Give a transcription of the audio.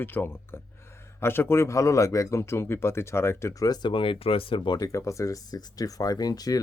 চমৎকার। আশা করি ভালো লাগবে। একদম চুমকি পাতি ছাড়া একটি ড্রেস এবং এই ড্রেসের বডি ক্যাপাসিটি 65 ইঞ্চি।